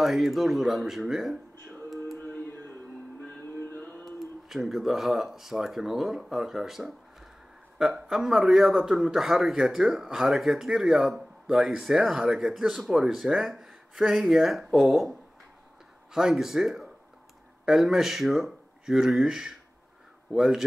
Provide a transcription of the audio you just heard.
Durduralım şimdi. Çünkü daha sakin olur arkadaşlar. Ama riyadatul müteharriketi, hareketli riyada ise, hareketli spor ise, fehiye o hangisi? El meşyu yürüyüş, vel.